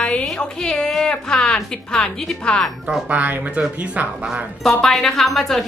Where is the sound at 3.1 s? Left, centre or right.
Right.